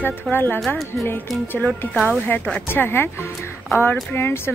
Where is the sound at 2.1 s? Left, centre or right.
Left.